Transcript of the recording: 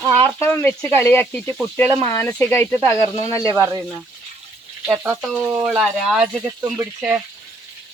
ആർത്തവം വെച്ച് കളിയാക്കിയിട്ട് കുട്ടികൾ മാനസികമായിട്ട് തകർന്നു എന്നല്ലേ പറയുന്നത്. എത്രത്തോളം അരാജകത്വം പിടിച്ച.